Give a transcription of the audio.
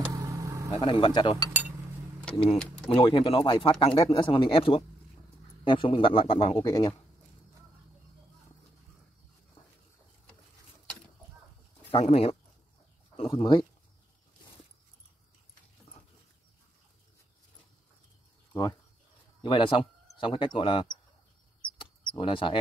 Đấy, phát này mình vặn chặt rồi. Thì mình nhồi thêm cho nó vài phát căng đét nữa, xong rồi mình ép xuống. Ép xuống mình vặn lại, vặn vào, ok anh em. Căng lắm anh em. Nó còn mới. Rồi. Như vậy là xong. Xong cái cách gọi là xả.